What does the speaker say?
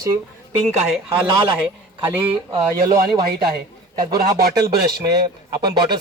Pink आहे, हा लाल आहे, खाली येलो आणि व्हाईट आहे. त्याचबरोबर हा बॉटल ब्रश, म्हणजे आपण बॉटल.